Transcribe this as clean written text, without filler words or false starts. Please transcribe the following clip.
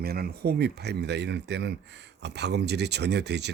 홈이 파입니다. 이럴 때는 박음질이 전혀 되지.